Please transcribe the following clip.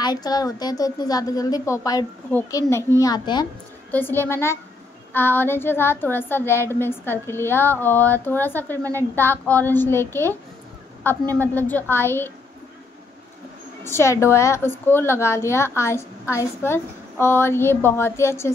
Light colour होते हैं तो इतने ज़्यादा जल्दी पॉप आउट होके नहीं आते हैं, तो इसलिए मैंने ऑरेंज के साथ थोड़ा सा रेड मिक्स करके लिया और थोड़ा सा फिर मैंने डार्क ऑरेंज लेके अपने मतलब जो आई शेडो है उसको लगा लिया आइस पर और ये बहुत ही अच्छे।